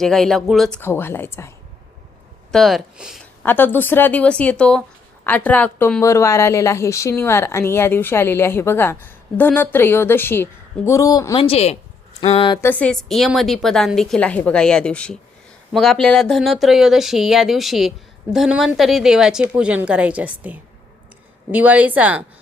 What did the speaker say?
गाईला गुळच खाऊ घालायचा आहे. तर आता दुसरा दिवस येतो 18 ऑक्टोंबर, वार आलेला आहे शनिवार आणि या दिवशी आलेले आहे बघा धनत्रयोदशी. गुरु म्हणजे तसेच यमदीपदान देखील आहे बघा या दिवशी. मग आपल्याला धनत्रयोदशी या दिवशी धन्वंतरी देवाचे पूजन करायचे असते. दिवाळीचा.